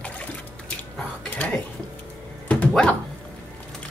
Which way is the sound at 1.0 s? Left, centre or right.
Left.